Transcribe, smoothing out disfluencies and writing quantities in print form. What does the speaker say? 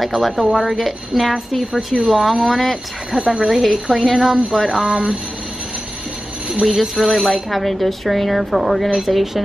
Like I let the water get nasty for too long on it because I really hate cleaning them, but we just really like having a dish drainer for organization.